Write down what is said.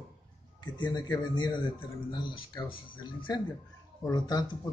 Que tiene que venir a determinar las causas del incendio. Por lo tanto, pues,